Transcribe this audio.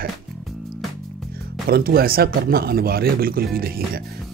है, परंतु ऐसा करना अनिवार्य बिल्कुल भी नहीं है।